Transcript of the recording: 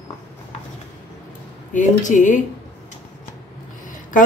இஞ்சி.